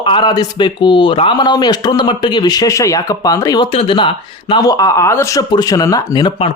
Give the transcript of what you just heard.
ಆರಾಧಿಸಬೇಕು? ರಾಮನವಮಿ ಎಷ್ಟೊಂದು ಮಟ್ಟಿಗೆ ವಿಶೇಷ ಯಾಕಪ್ಪ ಅಂದ್ರೆ, ಇವತ್ತಿನ ದಿನ ನಾವು ಆ ಆದರ್ಶ ಪುರುಷನನ್ನ ನೆನಪು.